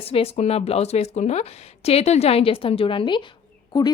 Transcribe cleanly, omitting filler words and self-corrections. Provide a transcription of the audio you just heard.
వేసుకున్న బ్లౌజ్ వేసుకున్న చేతులు జాయిన్ చేస్తాం చూడండి. కుడి.